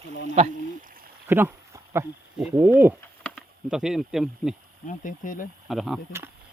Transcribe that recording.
ไป ขึ้นเนาะไปโอ้โห มันต้องเทเต็มๆนี่ เอาเทเทเลย เอาเดี๋ยวเอา เทเท